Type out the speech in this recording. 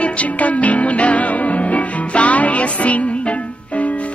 Caminho não vai assim.